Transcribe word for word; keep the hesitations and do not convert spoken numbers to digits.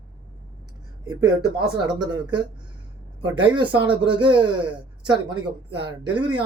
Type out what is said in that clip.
இப்போ எட்டு மாதம் நடந்துன்னு இருக்குது. இப்போ டைவர்ஸ் ஆன பிறகு, சாரி மன்னிக்கவும், டெலிவரி.